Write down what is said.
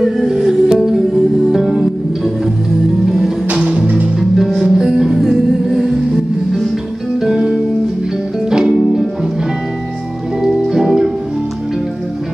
(no speech)